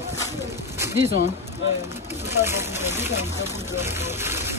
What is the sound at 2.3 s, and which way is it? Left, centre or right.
Speech, centre.